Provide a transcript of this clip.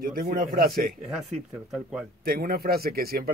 Yo tengo una frase. Es así, tal cual. Tengo una frase que siempre